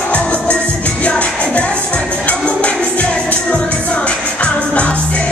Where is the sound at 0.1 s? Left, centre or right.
Left.